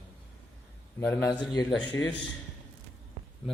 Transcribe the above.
Deməli, mənzil yerləşir.